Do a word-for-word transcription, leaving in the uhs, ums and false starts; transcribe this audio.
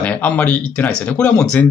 ね、あんまり言ってないですよね。これはもう全